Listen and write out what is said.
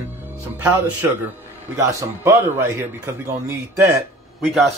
Some powdered sugar. We got some butter right here because we're going to need that. We got